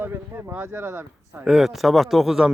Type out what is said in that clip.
Bitti, macera da bitti sayılır. Evet, sabah 9'dan.